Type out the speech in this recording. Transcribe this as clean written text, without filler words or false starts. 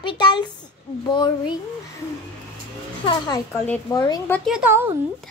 Capital's boring. I call it boring, but you don't.